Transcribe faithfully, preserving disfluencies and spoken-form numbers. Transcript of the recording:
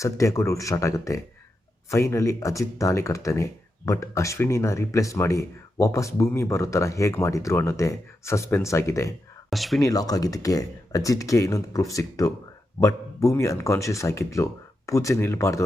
ಸತ್ಯಕ್ಕೂ doubt start ಆಗುತ್ತೆ. Finally Ajit ತಾಳಿ ಕಟ್ತಾನೆ. But ಅಶ್ವಿನಿನ replace ಮಾಡಿ ವಾಪಸ್ ಭೂಮಿ ಬರೋ ಥರ ಹೇಗೆ ಮಾಡಿದ್ರು ಅನ್ನೋದೇ ಸಸ್ಪೆನ್ಸ್ ಆಗಿದೆ. ಅಶ್ವಿನಿ ಲಾಕ್ ಆಗಿದ್ದಕ್ಕೆ ಅಜಿತ್ಗೆ ಇನ್ನೊಂದು ಪ್ರೂಫ್ ಸಿಕ್ತು. ಬಟ್ ಭೂಮಿ ಅನ್ಕಾನ್ಷಿಯಸ್ ಆಗಿದ್ಲು. ಪೂಜೆ ನಿಲ್ಬಾರ್ದು.